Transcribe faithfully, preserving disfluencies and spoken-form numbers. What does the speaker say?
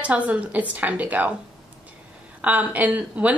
Tells them it's time to go. Um, and when